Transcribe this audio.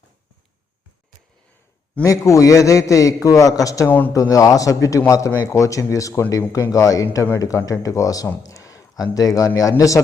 మీకు ఏదైతే ఎక్కువ కష్టంగా ఉంటుందో ఆ సబ్జెక్టుకి మాత్రమే కోచింగ్ తీసుకోండి, ముఖ్యంగా ఇంటర్మీడియట్ కంటెంట్ కోసం. అంతేగాని అన్ని.